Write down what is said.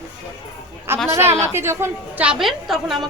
আপনারা আমাকে যখন চাবেন তখন আমাকে।